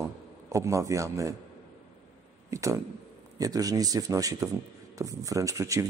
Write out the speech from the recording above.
Obmawiamy. I to nie to, że nic nie wnosi, to wręcz przeciwnie.